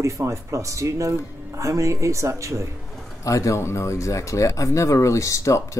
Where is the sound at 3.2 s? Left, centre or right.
Left.